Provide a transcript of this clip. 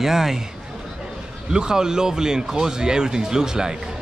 ay. Look how lovely and cozy everything looks like.